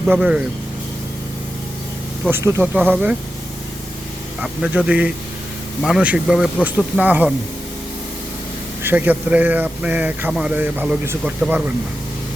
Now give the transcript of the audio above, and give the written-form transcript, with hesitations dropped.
ভাবে প্রস্তুত হতে হবে। আপনি যদি মানসিকভাবে প্রস্তুত না হন, সেক্ষেত্রে আপনি খামারে ভালো কিছু করতে পারবেন না।